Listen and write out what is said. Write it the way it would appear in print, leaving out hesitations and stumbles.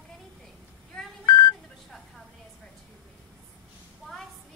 Anything. You're only with them in the Bushcraft Carbineers for 2 weeks. Why sneak?